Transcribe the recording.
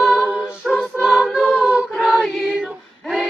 Нашу славну Україну. Гей,